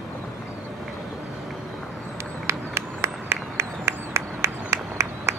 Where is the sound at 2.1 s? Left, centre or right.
Right.